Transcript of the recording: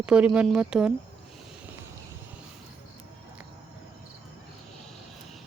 পরিমাণ মতন।